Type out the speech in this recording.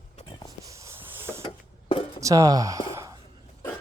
자.